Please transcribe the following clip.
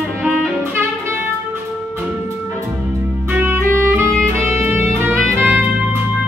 (no speech)